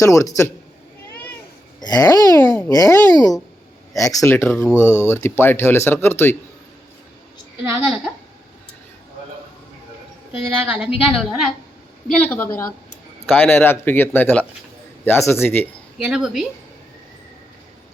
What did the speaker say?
चल वरती चल. ॲक्सलेटर वरती पाय ठेवल्यासारखं करतोय. राग आला का त्याचा? राग आला, मी घालवला राग. गेला का बाबा राग? काय नाही, राग पीक येत नाही त्याला, ते असंच आहे ते. गेला बाबी.